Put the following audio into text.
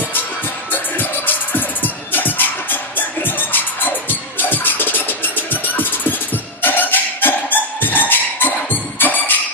(no speech)